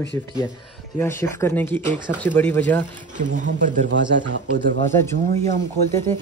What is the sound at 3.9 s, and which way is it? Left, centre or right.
Speech, right.